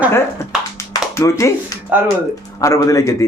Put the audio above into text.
160 60-ലേക്ക് എത്തി.